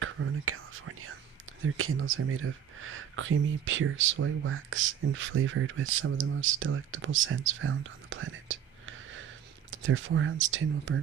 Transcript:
Corona, California. Their candles are made of creamy, pure soy wax and flavored with some of the most delectable scents found on the planet. Their 4-ounce tin will burn.